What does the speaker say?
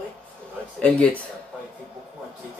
Nguette.